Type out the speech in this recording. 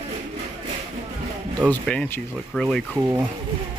Those Banshees look really cool.